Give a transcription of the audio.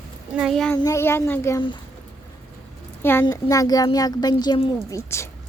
No ja nagram, jak będzie mówić.